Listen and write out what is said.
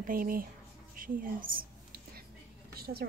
Baby. She is. She doesn't.